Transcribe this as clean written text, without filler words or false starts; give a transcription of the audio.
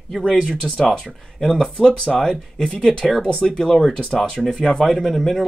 you raise your testosterone. And on the flip side, if you get terrible sleep, you lower your testosterone. If you have vitamin and mineral